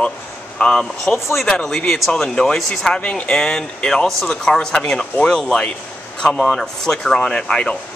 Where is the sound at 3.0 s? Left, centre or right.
Left.